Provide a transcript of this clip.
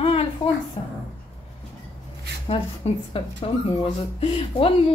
А, Альфонсо. Альфонсо, он может. Он